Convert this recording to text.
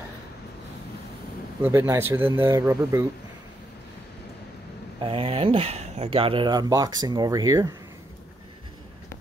A little bit nicer than the rubber boot. And I got an unboxing over here.